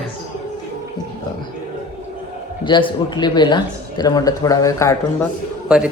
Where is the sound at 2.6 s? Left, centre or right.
Left.